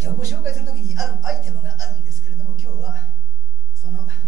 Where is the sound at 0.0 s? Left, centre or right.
Right.